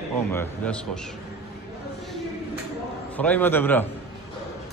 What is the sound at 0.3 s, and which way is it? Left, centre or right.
Speech, centre.